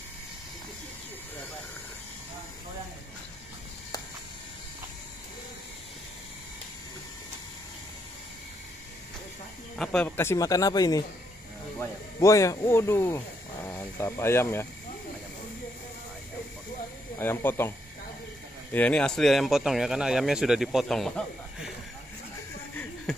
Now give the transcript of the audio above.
Apa kasih makan apa ini? Buaya. Buaya. Waduh, mantap ayam ya. Ayam potong. Ya, ini asli ayam potong ya, karena ayamnya sudah dipotong.